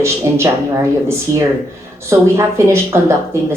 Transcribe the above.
In January of this year. So we have finished conducting the